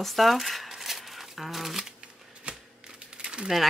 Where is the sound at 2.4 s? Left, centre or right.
Right.